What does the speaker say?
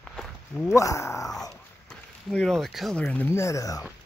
Wow! Look at all the color in the meadow.